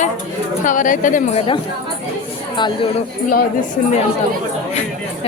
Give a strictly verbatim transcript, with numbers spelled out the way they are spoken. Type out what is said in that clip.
Cover అవుతుందేమో కదా. వాళ్ళు చూడు, బ్లౌజ్ ఇస్తుంది అంట.